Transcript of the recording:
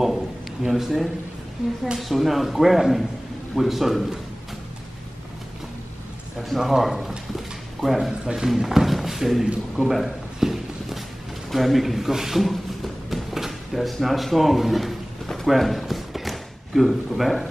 Bubble. You understand? Yes, sir. So now grab me with assertiveness. That's not hard. Grab me like you mean. There you go. Go back. Grab me again. Go. Come on. That's not strong enough. Grab me. Good. Go back.